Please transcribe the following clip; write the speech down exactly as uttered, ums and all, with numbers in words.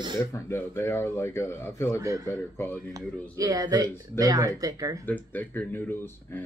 Different though. They are like a, I feel like they're better quality noodles though, Yeah, they, they are like, thicker. They're thicker noodles and.